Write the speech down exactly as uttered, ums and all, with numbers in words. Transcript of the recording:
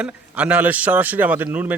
আর না হলে সরাসরি আমাদের নূর।